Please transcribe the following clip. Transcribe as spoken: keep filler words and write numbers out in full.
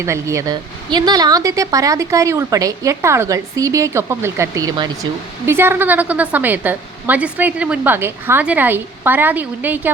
നൽകിയത്. എന്നാൽ ആദ്യത്തെ പരാതിക്കാരി ഉൾപ്പെടെ എട്ടാളുകൾ സി ബി ഐക്കൊപ്പം നിൽക്കാൻ തീരുമാനിച്ചു. വിചാരണ നടക്കുന്ന സമയത്ത് മജിസ്ട്രേറ്റിന് മുൻപാകെ ഹാജരായി പരാതി ഉന്നയിക്കാം.